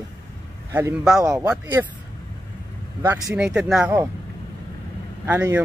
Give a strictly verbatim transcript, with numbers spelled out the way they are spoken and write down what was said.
Halimbawa, what if vaccinated na ako? Ano yung